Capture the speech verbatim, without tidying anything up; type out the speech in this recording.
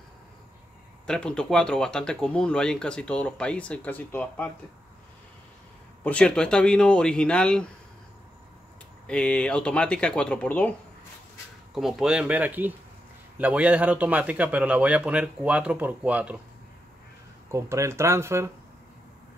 tres punto cuatro, bastante común, lo hay en casi todos los países, en casi todas partes. Por cierto, esta vino original, eh, automática cuatro por dos. Como pueden ver aquí, la voy a dejar automática, pero la voy a poner cuatro por cuatro. Compré el transfer.